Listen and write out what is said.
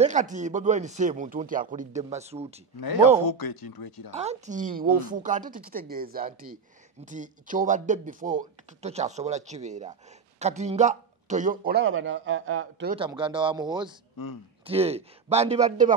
Kati Bobi Wine si muntu nti akulidde mu masuuti. Naye yafuuka ekintu ekirala. Anti wofuuka ate tekitegeeza nti kyobadde before tokyasobola kibeera. Kati nga olaba bana Toyota muganda wa Muhoozi, nti bandibadde.